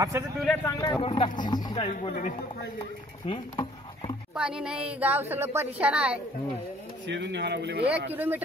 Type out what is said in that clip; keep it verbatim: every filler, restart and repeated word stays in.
हापशाचं पिवल्या चांगलं आहे करून टाकते काही बोलले. हम्म? पाणी नाही, गाव सगळं परेशान आहे. एक किलोमीटर.